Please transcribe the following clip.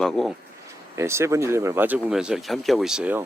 하고 세븐일레븐을 마주보면서 이렇게 함께하고 있어요.